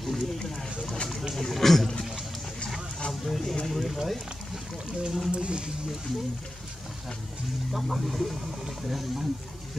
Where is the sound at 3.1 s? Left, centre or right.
Centre.